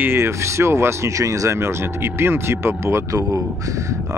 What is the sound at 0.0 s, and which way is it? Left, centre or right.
Speech, right.